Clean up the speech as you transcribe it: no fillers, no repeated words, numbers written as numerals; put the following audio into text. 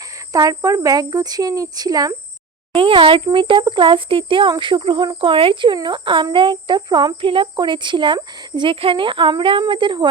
তারপর ব্যাগ গুছিয়ে নিচ্ছিলাম। এই art meet up ক্লাসটিতে অংশগ্রহণ করার জন্য আমরা একটা form fill up করেছিলাম, যেখানে আমরা আমাদের।